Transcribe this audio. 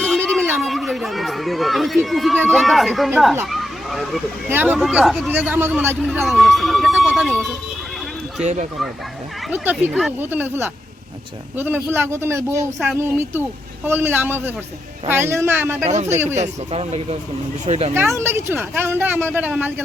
বেটি মিলে আমার video video আমি ফিকু ফিকু হ্যাঁ, আমার বুকে সুকে দুধে জামা জমা নাই, তুমি টানা করছে, এটা একটা কথা নেই বলছে। কে বা কারা এটা? হ্যাঁ? তো ফিকু গৌতমের ফুলা। আচ্ছা। গৌতমের ফুলা, গৌতমের বউ, সানু, মিতু সকল মিলে আমার উপরে পড়ছে। ফাইলের মা আমার বেটা উপরে গিয়ে কারণটা কি আসলো? কারণটা কি আসলো? মানে বিষয়টা কারণটা কিছু না, কারণটা আমার বেটা আমার মালিকের।